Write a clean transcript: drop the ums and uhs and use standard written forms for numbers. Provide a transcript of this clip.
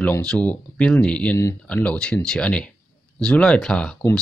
Lawng chu pil niin an lo chhinchhiah a ni. July thla kum.